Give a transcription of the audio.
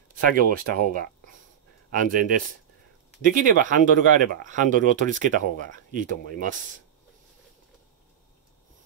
作業をした方が安全です。できればハンドルがあればハンドルを取り付けた方がいいと思います。